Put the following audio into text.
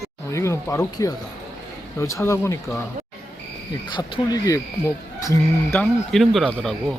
이거는 파로키아다. 여기 찾아보니까 이 카톨릭의 뭐 분당 이런 거라더라고.